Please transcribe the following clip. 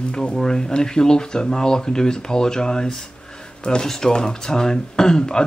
Don't worry. And if you love them, all I can do is apologise. But I just don't have time. I